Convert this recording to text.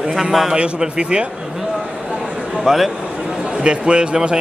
Una mayor superficie, ¿vale? Después le hemos añadido